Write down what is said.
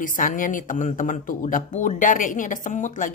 Tulisannya nih teman-teman tuh udah pudar ya. Ini ada semut lagi.